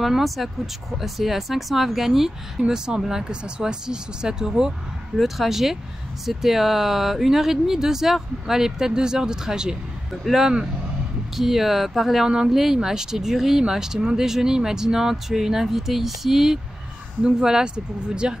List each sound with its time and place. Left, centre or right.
0.0 s speech: centre